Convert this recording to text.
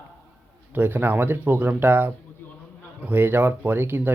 তো এখানে আমাদের প্রোগ্রামটা হয়ে যাওয়ার পরে কিন্তু।